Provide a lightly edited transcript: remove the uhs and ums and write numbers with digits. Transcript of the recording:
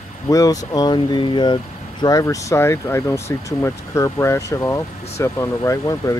Wheels on the driver's side, I don't see too much curb rash at all, except on the right one, but